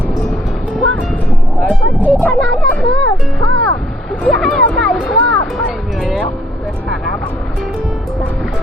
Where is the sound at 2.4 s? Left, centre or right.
Centre.